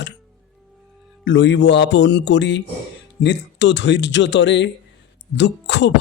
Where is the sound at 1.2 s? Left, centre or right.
Left.